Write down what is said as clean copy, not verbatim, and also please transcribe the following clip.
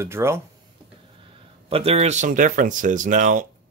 The drill, but there is some differences. Now,